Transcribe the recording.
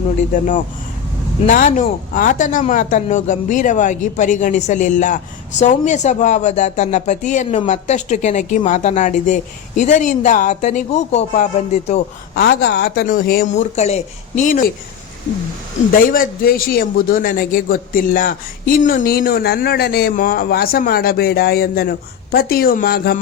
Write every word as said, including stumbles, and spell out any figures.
ನುಡಿದನು. ನಾನು ಆತನ ಮಾತನ್ನು ಗಂಭೀರವಾಗಿ ಪರಿಗಣಿಸಲಿಲ್ಲ. ಸೌಮ್ಯ ಸ್ವಭಾವದ ತನ್ನ ಪತಿಯನ್ನು ಮತ್ತಷ್ಟು ಕೆಣಕಿ ಮಾತನಾಡಿದೆ. ಇದರಿಂದ ಆತನಿಗೂ ಕೋಪ ಬಂದಿತು. ಆಗ ಆತನು, ಹೇ ಮೂರ್ಖಳೆ, ನೀನು ದೈವದ್ವೇಷಿ ಎಂಬುದು ನನಗೆ ಗೊತ್ತಿಲ್ಲ. ಇನ್ನು ನೀನು ನನ್ನೊಡನೆ ವಾಸ ಮಾಡಬೇಡ ಎಂದನು. ಪತಿಯು ಮಾಘ.